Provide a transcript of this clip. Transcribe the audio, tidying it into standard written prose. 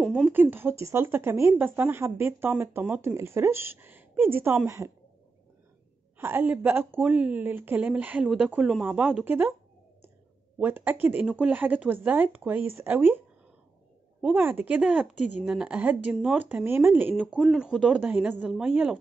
وممكن تحطي صلصة كمان، بس أنا حبيت طعم الطماطم الفريش بيدي طعم حلو. هقلب بقى كل الكلام الحلو ده كله مع بعضه كده، واتأكد ان كل حاجة اتوزعت كويس قوي. وبعد كده هبتدي ان أنا اهدي النار تماما، لأن كل الخضار ده هينزل مية. لو